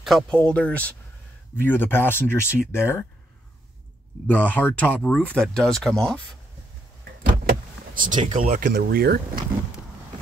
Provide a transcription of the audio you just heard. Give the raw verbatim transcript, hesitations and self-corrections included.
Cup holders, view of the passenger seat there. The hardtop roof that does come off. Let's take a look in the rear.